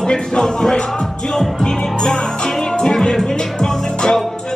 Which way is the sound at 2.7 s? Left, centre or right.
Left.